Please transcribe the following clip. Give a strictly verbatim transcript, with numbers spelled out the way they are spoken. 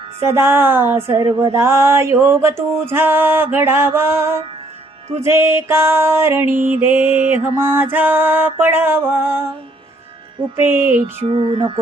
सदा सर्वदा योग तुझा घडावा, तुझे कारणी देह माझा पडावा. उपेक्षू नको.